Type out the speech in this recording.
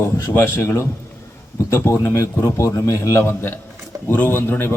ಶುಭಾಶಯಗಳು. ಬುದ್ಧ ಪೌರ್ಣಿಮೆ, ಗುರು ಪೌರ್ಣಿಮೆ ಎಲ್ಲ ಒಂದೇ. ಗುರು ಅಂದ್ರೂ.